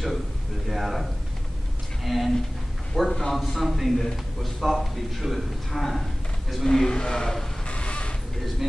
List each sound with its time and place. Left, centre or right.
0.7 s speech: centre
2.0 s a man's voice: centre
7.6 s a sound: left